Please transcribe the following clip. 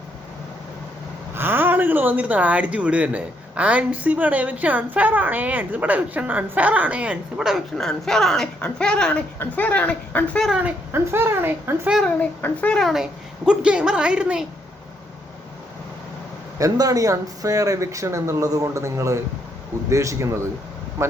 ആളുകൾ വന്നിരുന്ന് അടിച്ചു വിടുക തന്നെ. അൻസിബയുടെ എവിക്ഷൻ അൺഫെയർ ആണ്, അൻസിബയുടെ എവിക്ഷൻ അൺഫെയർ ആണ്, അൻസിബയുടെ എവിക്ഷൻ അൺഫെയർ ആണ്, അൺഫെയർ ആണ്, അൺഫെയർ ആണ്, അൺഫെയർ ആണ്, അൺഫെയർ ആണ്, അൺഫെയർ ആണ്, അൺഫെയർ ആണ്, ഗുഡ് ഗെയിമർ ആയിരുന്നേ. എന്താണ് ഈ അൺഫെയർ എവിക്ഷൻ എന്നുള്ളത് കൊണ്ട് നിങ്ങൾ ഉദ്ദേശിക്കുന്നത്?